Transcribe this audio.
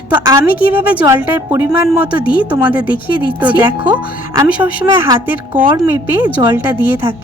তো আমি কিভাবে জলটার পরিমাণ মতো দিই তোমাদের দেখিয়ে দিচ্ছি। তো দেখো, আমি সবসময় হাতের কর মেপে জলটা দিয়ে থাকি।